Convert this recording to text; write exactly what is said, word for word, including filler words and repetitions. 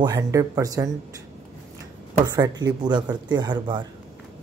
Hundred percent perfectly पूरा करते हैं हर बार।